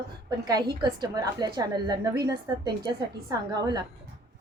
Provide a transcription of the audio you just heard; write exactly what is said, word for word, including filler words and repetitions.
पण काही कस्टमर आपल्या चॅनलला नवीन असतात, त्यांच्यासाठी सांगावं लागतं.